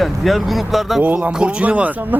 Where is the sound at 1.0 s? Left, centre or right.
Right.